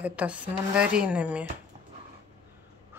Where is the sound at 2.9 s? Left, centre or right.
Centre.